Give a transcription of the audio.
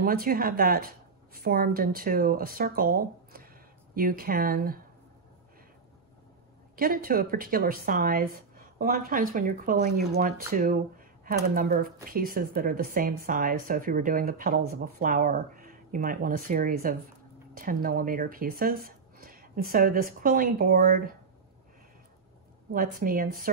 Once you have that formed into a circle, you can get it to a particular size. A lot of times when you're quilling, you want to have a number of pieces that are the same size. So if you were doing the petals of a flower, you might want a series of 10 millimeter pieces. And so this quilling board lets me insert.